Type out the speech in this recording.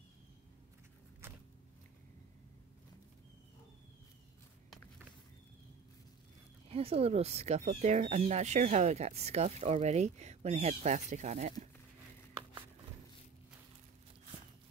It has a little scuff up there. I'm not sure how it got scuffed already when it had plastic on it.